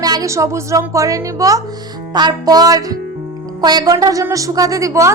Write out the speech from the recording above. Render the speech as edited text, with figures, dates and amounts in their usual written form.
আগে সবুজ রং করে নিব, তারপর কয়েক ঘন্টার জন্য শুকাতে দিব।